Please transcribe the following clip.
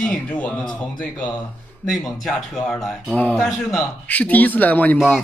吸引着我们从这个内蒙驾车而来。但是呢，是第一次来吗？你们？